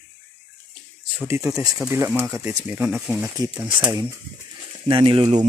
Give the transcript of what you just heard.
So dito tayo sa kabila mga katits, meron akong nakitang sign na nilulumot.